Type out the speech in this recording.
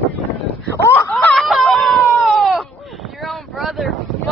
Oh! Your own brother.